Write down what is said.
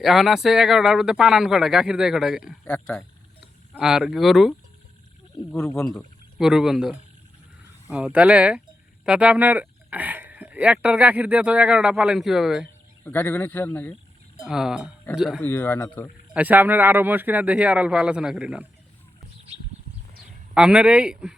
এখন আছে 11টার মধ্যে পানান কটা, গাখির দেয় কটা? একটাই। আর গরু? গরু বন্ধ। গরু বন্ধ। ও, তাহলে তাতে আপনার একটার গাখির দিয়ে তো 11টা পালেন কিভাবে? গাড়ি করে খেলেন নাকি? ও, একটা ইয়ে হয় না তো। আচ্ছা, আপনার আরো মোষ কিনা দেখি আর অল্প আলোচনা করি না। আপনার এই।